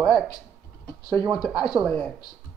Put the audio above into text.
X. So you want to isolate x.